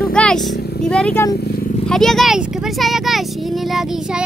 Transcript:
Guys, diberikan hadiah guys kepada saya guys. Ini lagi saya.